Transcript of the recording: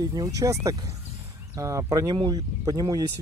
Участок. По нему есть.